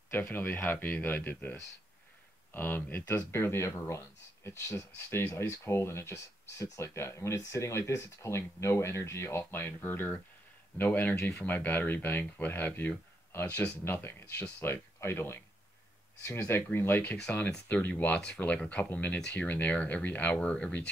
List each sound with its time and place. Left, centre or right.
0.1 s speech: left
11.1 s speech: left
11.4 s speech: left
19.1 s speech: centre
19.4 s speech: left